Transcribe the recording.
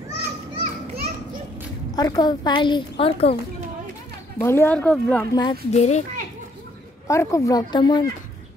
अर्को पालि अर्को भोलि अर्को भ्लगमा धेरै अर्को भ्लग त म।